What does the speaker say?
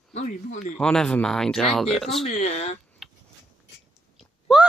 Oh, you put it. Oh, never mind. Oh, Sandy, come here. What?